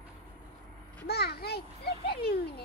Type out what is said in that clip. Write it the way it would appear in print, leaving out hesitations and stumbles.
Bah, arrête,